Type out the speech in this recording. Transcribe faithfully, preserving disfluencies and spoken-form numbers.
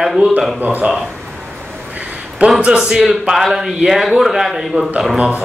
यागु धर्म ख। पञ्चशील पालन यागु गाडेको धर्म ख।